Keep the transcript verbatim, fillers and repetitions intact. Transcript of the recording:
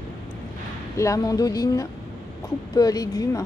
La mandoline coupe légumes.